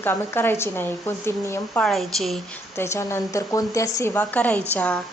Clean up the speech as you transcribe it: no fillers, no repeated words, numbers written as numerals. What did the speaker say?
कामं करायची नाही, कोणते नियम पाळायचे, त्याच्यानंतर कोणत्या सेवा करायच्या.